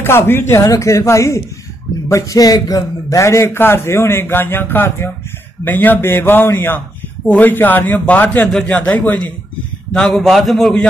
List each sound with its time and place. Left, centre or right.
0.0 s a man's voice: left
9.9 s a man's voice: centre